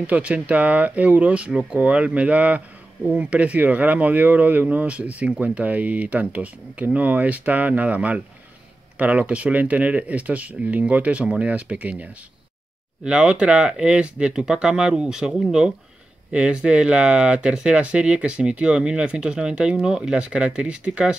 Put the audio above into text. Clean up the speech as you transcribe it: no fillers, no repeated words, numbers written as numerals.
180 euros, lo cual me da un precio del gramo de oro de unos 50 y tantos, que no está nada mal para lo que suelen tener estos lingotes o monedas pequeñas. La otra es de Tupac Amaru II, es de la tercera serie que se emitió en 1991 y las características.